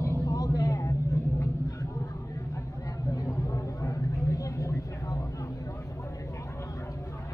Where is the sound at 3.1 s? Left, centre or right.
Left.